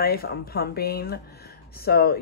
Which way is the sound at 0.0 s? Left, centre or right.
Left.